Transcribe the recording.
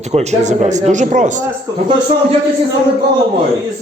Тако, якщо розібратися. Дуже просто. То так само, я таке саме право маю.